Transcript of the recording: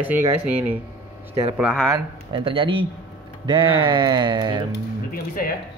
Sini guys, nih. Secara perlahan, apa yang terjadi? Damn. Nah, berarti nggak bisa ya?